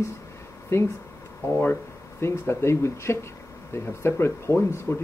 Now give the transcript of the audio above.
Things are things that they will check. They have separate points for